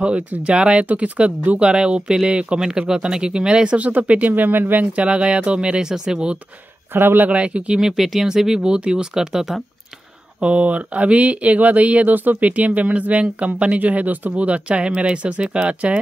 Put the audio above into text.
जा रहा है तो किसका दुख आ रहा है वो पहले कमेंट करके बताना, क्योंकि मेरे हिसाब से तो Paytm payment bank चला गया तो मेरे हिसाब से बहुत ख़राब लग रहा है, क्योंकि मैं पेटीएम से भी बहुत यूज़ करता था। और अभी एक बात यही है दोस्तों, Paytm payments bank company जो है दोस्तों बहुत अच्छा है, मेरा हिसाब से का अच्छा है।